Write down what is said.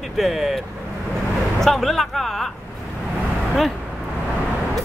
Det. Sambelnya laka. Eh.